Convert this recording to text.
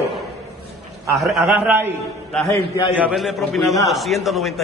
Agarra ahí, la gente ahí. De haberle propinado 290.